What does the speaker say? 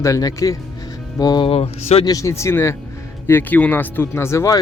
Дальняки. Бо сьогоднішні ціни, які у нас тут називають,